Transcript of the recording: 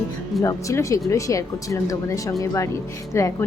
Blog ছিল সেগুলো share করছিলাম তোমাদের সঙ্গে বাড়ির। তো এখন।